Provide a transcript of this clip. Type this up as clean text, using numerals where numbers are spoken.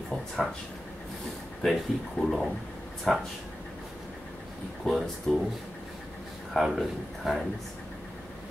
For charge, 20 coulomb charge equals to current times.